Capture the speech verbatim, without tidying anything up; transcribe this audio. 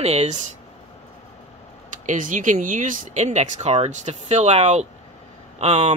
Is, is you can use index cards to fill out um,